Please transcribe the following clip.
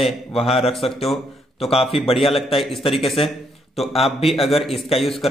वहाँ रख सकते हो, तो काफ़ी बढ़िया लगता है इस तरीके से। तो आप भी अगर इसका यूज़ कर।